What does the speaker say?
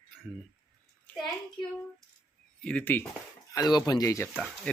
Thank you. ఇది తీ, అది ఓపెన్ చేయి చెప్తా.